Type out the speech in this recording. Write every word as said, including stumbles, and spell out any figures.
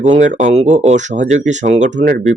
এবং এর অঙ্গ ও সহযোগী সংগঠনের।